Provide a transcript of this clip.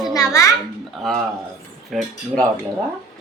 నువ్వు రావట్లేదా?